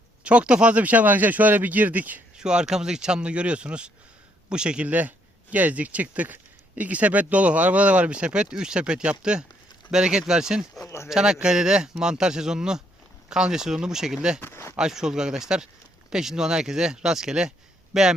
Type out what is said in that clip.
Çok da fazla bir şey var arkadaşlar. Şöyle bir girdik. Şu arkamızdaki çamlı görüyorsunuz. Bu şekilde gezdik çıktık. İki sepet dolu. Arabada da var bir sepet. Üç sepet yaptı. Bereket versin. Çanakkale'de mantar sezonunu, kanca sezonunu bu şekilde açmış olduk arkadaşlar. Peşinde olan herkese rastgele. Beğen.